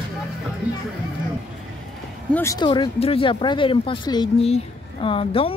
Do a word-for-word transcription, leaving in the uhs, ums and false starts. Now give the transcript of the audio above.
Ну что, друзья, проверим последний а, дом.